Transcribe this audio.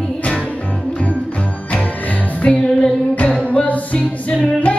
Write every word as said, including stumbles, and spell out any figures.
Feeling good was easy.